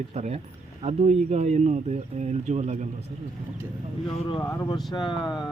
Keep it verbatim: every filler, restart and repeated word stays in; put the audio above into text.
ಇರ್ತಾರೆ. ಅದು ಈಗ ಏನು ಅದು ಎಲಿಜಿಬಲ್ ಆಗಲ್ವಾ ಸರ್? ಈಗ ಅವರು ಆರು ವರ್ಷ.